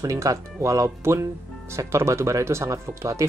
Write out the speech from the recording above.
meningkat walaupun sektor batubara itu sangat fluktuatif.